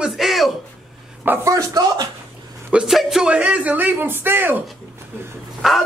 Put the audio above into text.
Was ill. My first thought was take two of his and leave him still. I